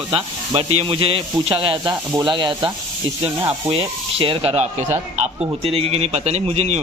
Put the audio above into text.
होता, बट ये मुझे पूछा गया था, बोला गया था, इसलिए मैं आपको ये शेयर कर रहा हूँ आपके साथ। आपको होती रहेगी कि नहीं पता नहीं, मुझे नहीं।